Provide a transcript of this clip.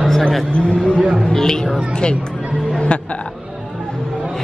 It's like a litre of Coke.